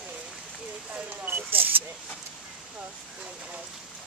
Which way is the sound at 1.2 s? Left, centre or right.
Right.